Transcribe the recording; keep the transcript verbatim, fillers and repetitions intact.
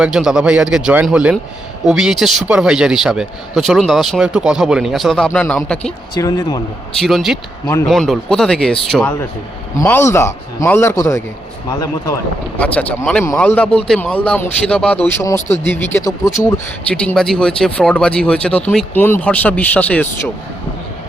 একজন দাদাভাই আজকে জয়েন হলেন ওবিএইচের সুপারভাইজার হিসাবে। তো চলুন দাদার সঙ্গে একটু কথা বলে নিই। আচ্ছা দাদা, আপনার নামটা কি? চিরঞ্জিত মণ্ডল। চিরঞ্জিত মণ্ডল। মণ্ডল। কোথা থেকে এসছো? মালদা থেকে। মালদা। মালদার কোথা থেকে? মালদা মোথাবাড়ি। আচ্ছা আচ্ছা, মানে মালদা বলতে মালদা, মুর্শিদাবাদ ওই সমস্ত দিদিকে তো প্রচুর চিটিংবাজি হয়েছে, ফ্রডবাজি হয়েছে, তো তুমি কোন ভরসা বিশ্বাসে এসছো?